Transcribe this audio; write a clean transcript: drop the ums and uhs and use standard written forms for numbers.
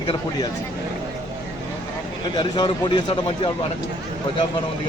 ఎన్నికల పోటీ చేయాల్సింది. కానీ హరీష్ రావు పోటీ చేస్తాడు, మంచిగా మనకు ప్రజాభిమానం ఉంది.